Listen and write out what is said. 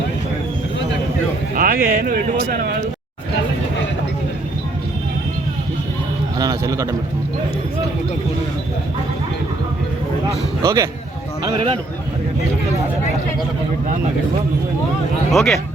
ఆగే, నువ్వు ఎటు పోతాను? అన్న, నా సెల్ కట్టం పెట్టుకున్నా. ఓకే అన్న, మీరు వెళ్ళండి. ఓకే.